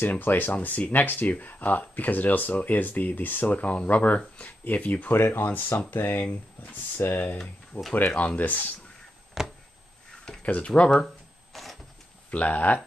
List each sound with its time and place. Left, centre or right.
0.1 s speech: left
5.1 s speech: left
7.0 s speech: left
7.9 s speech: left
9.4 s a sound: centre
10.4 s speech: left
11.5 s vehicle: centre
12.3 s speech: left